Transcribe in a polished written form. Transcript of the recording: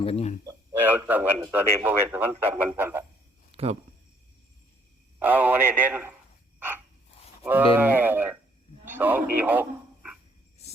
กันอยู่หั่น เออ มันซ้ำกัน ตัวเลขบ่เว้น มันซ้ำกันซั่นล่ะ ครับ เอา วันนี้เด่น เด่น 2 4 6